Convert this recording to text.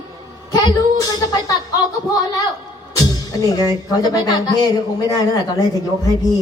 แค่รู้ว่ามันจะไปตัดออกก็พอแล้ว อันนี้ไงเขาจะไปแปลงเพศก็คงไม่ได้แล้วแหละตอนแรกจะยกให้พี่